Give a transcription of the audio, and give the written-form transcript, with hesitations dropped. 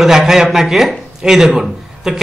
দেখাই আপনাকে, এই দেখুন। তো।